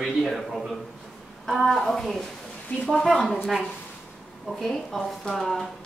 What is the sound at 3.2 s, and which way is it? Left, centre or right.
Speech, centre.